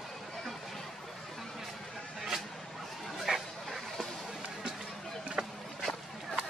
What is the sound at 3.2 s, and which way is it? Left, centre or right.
Dog, centre.